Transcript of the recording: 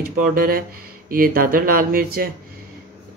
Powder है, ये दादर लाल मिर्च है।